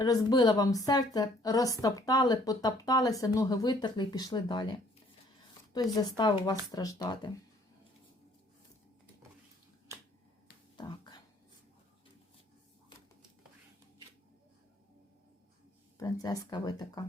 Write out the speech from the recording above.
Розбила вам серце, розтоптали, потопталися, ноги витерли і пішли далі. Хтось заставив вас страждати. Так. Принцеска ви така.